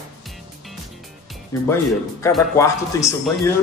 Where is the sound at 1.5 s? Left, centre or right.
Centre.